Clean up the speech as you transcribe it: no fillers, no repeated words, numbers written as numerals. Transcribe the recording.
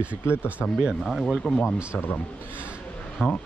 Bicicletas también, ¿no? Igual como Ámsterdam, ¿no?